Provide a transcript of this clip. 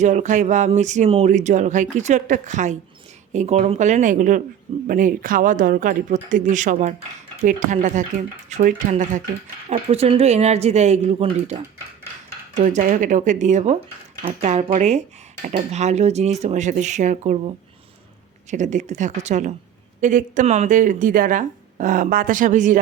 জল খাই বা মিছরি মৌরির জল খাই, কিছু একটা খাই। এই গরমকালে না এগুলো মানে খাওয়া দরকারই প্রত্যেক দিন সবার, পেট ঠান্ডা থাকে, শরীর ঠান্ডা থাকে, আর প্রচণ্ড এনার্জি দেয় এই গ্লুকন ডিটা। তো যাই হোক, এটা ওকে দিয়ে দেবো। আর তারপরে একটা ভালো জিনিস তোমার সাথে শেয়ার করব, সেটা দেখতে থাকো। চলো। এই দেখতাম আমাদের দিদারা বাতাসা ভিজিয়ে।